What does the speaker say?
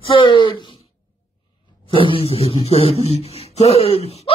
Sebi. Sebi, Sebi, Sebi, Sebi.